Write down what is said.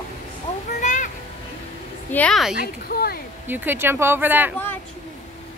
Over that? Yeah, you could. You could jump over that? Watch me.